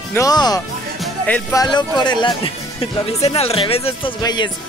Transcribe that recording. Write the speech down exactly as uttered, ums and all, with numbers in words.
No, el palo por el ano. Lo dicen al revés estos güeyes.